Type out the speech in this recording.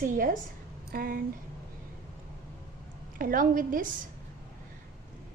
Yes, and along with this